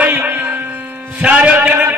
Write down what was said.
सारे जन्म।